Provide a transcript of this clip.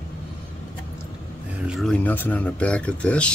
There's really nothing on the back of this.